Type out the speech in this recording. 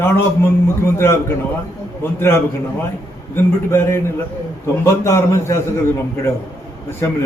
ಯಾವನೋ ಒಬ್ಬ ಮುಖ್ಯಮಂತ್ರಿ ಆಗ್ಬೇಕನ್ನವ, ಮಂತ್ರಿ ಆಗ್ಬೇಕನ್ನವ, ಇದನ್ನ ಬಿಟ್ಟು ಬೇರೆ ಏನಿಲ್ಲ. 96 ಮಂದಿ ಶಾಸಕರು ನಮ್ಮ ಕಡೆ ಅವರು ಅಸೆಂಬ್ಲಿ.